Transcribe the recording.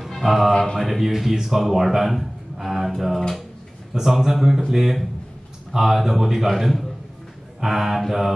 My debut EP is called Warband, and the songs I'm going to play are The Holy Garden and